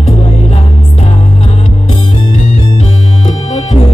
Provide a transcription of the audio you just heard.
ช่วยรักษา เมื่อคื